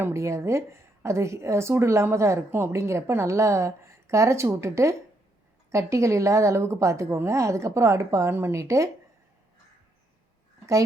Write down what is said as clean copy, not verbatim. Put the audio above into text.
முடியாது, அது சூடு இல்லாமல் தான் இருக்கும். அப்படிங்கிறப்ப நல்லா கரைச்சி விட்டுட்டு கட்டிகள் இல்லாத அளவுக்கு பார்த்துக்கோங்க. அதுக்கப்புறம் அடுப்பை ஆன் பண்ணிவிட்டு கை.